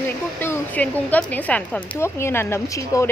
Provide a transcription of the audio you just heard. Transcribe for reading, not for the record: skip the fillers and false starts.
Nguyễn Quốc Tư chuyên cung cấp những sản phẩm thuốc như là nấm Trichoderma.